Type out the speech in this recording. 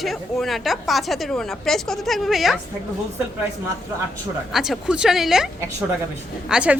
ওড়নাটা 5 হাতের ওড়না। প্রাইস কত থাকবে ভাইয়া? প্রাইস থাকবে হোলসেল প্রাইস মাত্র 800 টাকা। আচ্ছা, খুচরা নিলে 100 টাকা বেশি। আচ্ছা।